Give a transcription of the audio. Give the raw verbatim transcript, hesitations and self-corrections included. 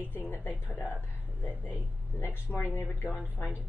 Anything that they put up. They, they the next morning they would go and find it.